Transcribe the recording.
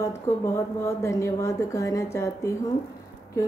को बहुत बहुत धन्यवाद कहना चाहती हूँ।